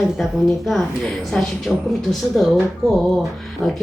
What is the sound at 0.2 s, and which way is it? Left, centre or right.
Speech, centre.